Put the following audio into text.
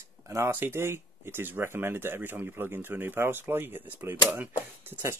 An RCD. It is recommended that every time you plug into a new power supply, you hit this blue button to test.